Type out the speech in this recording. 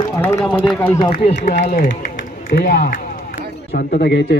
अडवण्यामध्ये काहीसं अपयश मिळालंय ते या शांतता घ्यायचे.